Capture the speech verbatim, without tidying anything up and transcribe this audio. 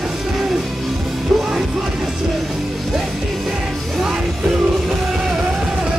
Nur ein zweiter Schritt, es gibt jetzt kein Zurück.